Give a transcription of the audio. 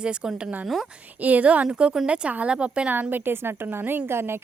వేసేసుకుంటున్నాను. ఏదో అనుకోకుండా చాలా పప్పే నానబెట్టేసినట్టున్నాను. ఇంకా నెక్స్ట్.